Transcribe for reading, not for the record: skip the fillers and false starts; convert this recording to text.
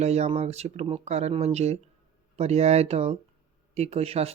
यामागचे प्रमुख कारण म्हणजे पर्यायतः एक शास्त्रीय.